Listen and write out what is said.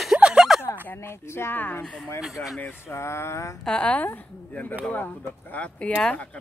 Ganesha. Ini pemain-pemain Ganesha yang dalam waktu dekat kita akan